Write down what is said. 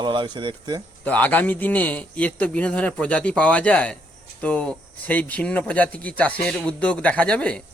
ভালো লাগছে দেখতে। তো আগামী দিনে এর তো বিভিন্ন ধরনের প্রজাতি পাওয়া যায়, তো সেই ভিন্ন প্রজাতি কি চাষের উদ্যোগ দেখা যাবে?